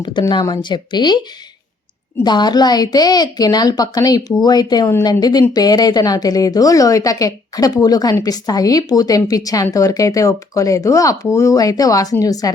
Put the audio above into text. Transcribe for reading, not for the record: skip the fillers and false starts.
తెంపుతున్నామని చెప్పి. దారిలో అయితే కెనాల్ పక్కన ఈ పువ్వు అయితే ఉందండి. దీని పేరైతే నాకు తెలియదు. లోహితకి ఎక్కడ పూలు కనిపిస్తాయి, పువ్వు తెంపించేంత వరకు అయితే ఒప్పుకోలేదు. ఆ పువ్వు అయితే వాసన చూసారు.